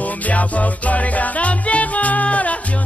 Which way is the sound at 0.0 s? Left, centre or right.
Left.